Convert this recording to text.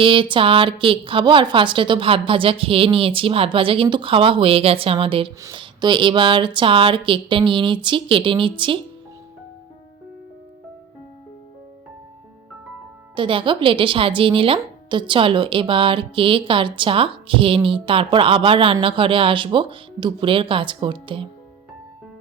চা আর কেক খাবো। আর ফার্স্টে তো ভাত ভাজা খেয়ে নিয়েছি, ভাত ভাজা কিন্তু খাওয়া হয়ে গেছে আমাদের। তো এবার চা আর কেকটা নিয়ে নিচ্ছি, কেটে নিচ্ছি। তো দেখো প্লেটে সাজিয়ে নিলাম। তো চলো এবার কেক আর চা খেয়ে নিই, তারপর আবার রান্নাঘরে আসবো দুপুরের কাজ করতে।